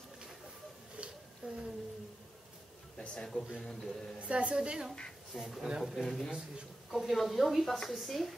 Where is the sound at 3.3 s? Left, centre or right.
Centre.